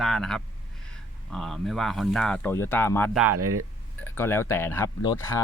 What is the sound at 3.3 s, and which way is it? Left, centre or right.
Speech, right.